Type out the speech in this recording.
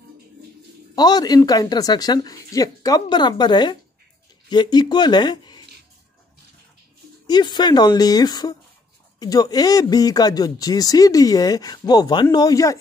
और इनका इंटरसेक्शन ये कब बराबर है, ये इक्वल है if and only if जो ए बी का जो GCD है वो 1 हो या।